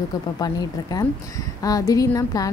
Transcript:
இப்போ பண்ணிகிட்ருக்கேன். திடீர்னு தான் பிளான்.